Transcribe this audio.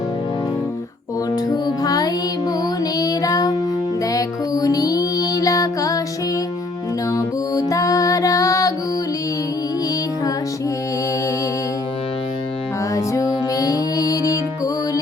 ওঠো ভাই বোনেরা, দেখো নীল আকাশে নবতারাগুলি হাসে। আজও মেরির কোলে।